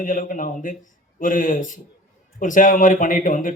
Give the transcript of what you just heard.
அளவுக்கு நான் வந்து ஒரு ஒரு சேவை மாதிரி பண்ணிட்டு வந்து.